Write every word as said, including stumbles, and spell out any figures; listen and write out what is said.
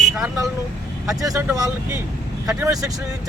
కారణాలను హత్య చేసినటువంటి వాళ్ళకి కఠినమైన శిక్షలు విధించాలి.